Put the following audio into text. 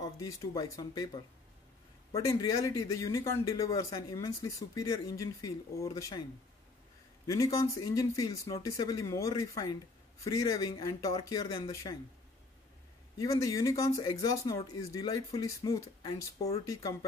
Of these two bikes on paper. But in reality, the Unicorn delivers an immensely superior engine feel over the Shine. Unicorn's engine feels noticeably more refined, free-revving and torquier than the Shine. Even the Unicorn's exhaust note is delightfully smooth and sporty compared